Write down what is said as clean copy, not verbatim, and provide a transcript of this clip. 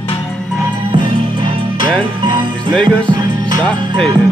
Then these niggas stop hating.